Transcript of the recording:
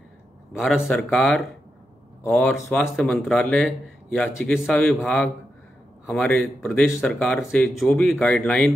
भारत सरकार और स्वास्थ्य मंत्रालय या चिकित्सा विभाग हमारे प्रदेश सरकार से जो भी गाइडलाइन।